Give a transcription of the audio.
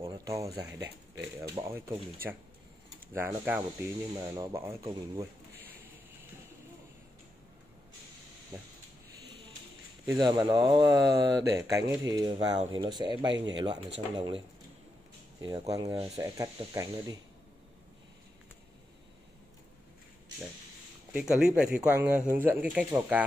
Nó to dài đẹp để bỏ cái công mình chăm. Giá nó cao một tí nhưng mà nó bỏ cái công mình nuôi. Đây. Bây giờ mà nó để cánh ấy thì vào thì nó sẽ bay nhảy loạn ở trong lồng lên. Thì Quang sẽ cắt cánh nó đi. Đấy. Cái clip này thì Quang hướng dẫn cái cách vào cá.